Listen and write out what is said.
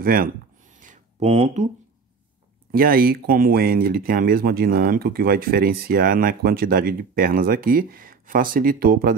Vendo? Ponto. E aí, como o N ele tem a mesma dinâmica, o que vai diferenciar na quantidade de pernas aqui, facilitou para